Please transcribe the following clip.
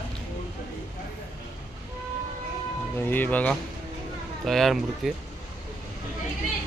आता ही बघा तयार मूर्ती.